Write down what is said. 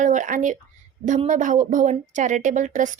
चळवळ आणि धम्म भवन charitable trust.